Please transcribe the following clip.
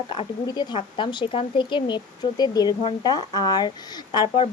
কাঠগুড়িতে থাকতাম, সেখান থেকে মেট্রোতে 1.5 ঘন্টা, আর তারপর।